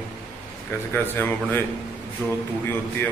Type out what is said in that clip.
कैसे कैसे हम अपने जो तूड़ी होती है।